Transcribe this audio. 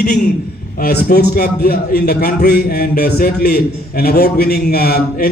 Leading sports club in the country and certainly an award-winning.